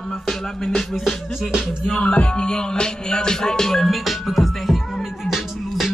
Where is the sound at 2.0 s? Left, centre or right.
Left.